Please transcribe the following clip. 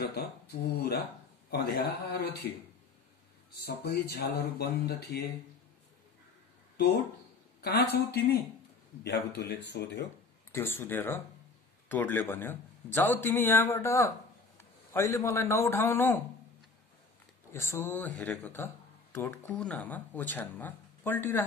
त पुरा अँध्यारो थियो, सबै झ्यालहरू बन्द थिए। टोड, कहाँ छौ तिमी? भ्यागुतोले सोध्यो। त्यो सुनेर टोडले भन्यो, जाऊ तिमी यहाँबाट, अहिले मलाई नउठाउनु। यसो हेरेको त टोड कुनामा ओछ्यानमा पल्टिरह।